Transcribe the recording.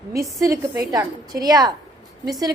மிஸ்ருக்கு போயிட்டாங்க. சரியா? மிஸ்ருக்கு.